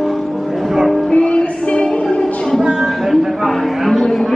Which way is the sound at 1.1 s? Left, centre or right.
Left.